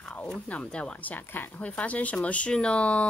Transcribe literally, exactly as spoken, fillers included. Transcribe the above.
好，那我们再往下看，会发生什么事呢？